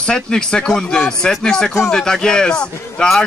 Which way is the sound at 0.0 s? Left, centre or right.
Centre.